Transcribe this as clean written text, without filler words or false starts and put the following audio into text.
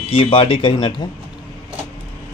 ये बॉडी का ही नट है।